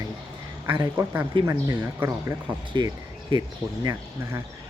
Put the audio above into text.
อะไรก็ตามที่มันเหนือกรอบและขอบเขตเหตุผลเนี่ยนะคะ